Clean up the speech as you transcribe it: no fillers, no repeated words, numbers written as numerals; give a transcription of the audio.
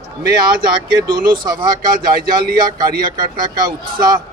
मैं आज आके दोनों सभा का जायजा लिया, कार्यकर्ता का उत्साह।